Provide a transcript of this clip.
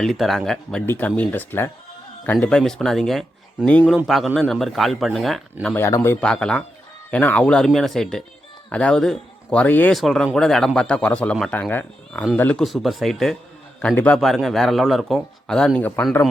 அள்ளி தராங்க, வட்டி கம்மி இன்ட்ரெஸ்ட்டில். கண்டிப்பாக மிஸ் பண்ணாதீங்க. நீங்களும் பார்க்கணுன்னா இந்த நம்பருக்கு கால் பண்ணுங்கள். நம்ம இடம் போய் பார்க்கலாம். ஏன்னா அவ்வளோ அருமையான சைட்டு. அதாவது குறையே சொல்கிறவங்க கூட அந்த இடம் பார்த்தா குறை சொல்ல மாட்டாங்க. அந்தளவுக்கு சூப்பர் சைட்டு. கண்டிப்பாக பாருங்கள், வேறு லெவலில் இருக்கும். அதான் நீங்கள் பண்ணுற.